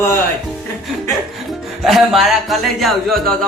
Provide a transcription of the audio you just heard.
મારા કલેજા જો તો.